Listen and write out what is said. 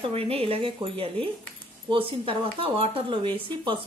ఇలాగే కొయ్యాలి. కోసిన తర్వాత వాటర్లో వేసి పసుపు.